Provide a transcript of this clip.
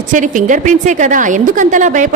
వచ్చేది ఫింగర్ ప్రింట్సే కదా, ఎందుకంతలా?